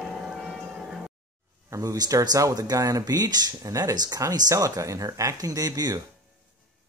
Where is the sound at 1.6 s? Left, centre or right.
Right.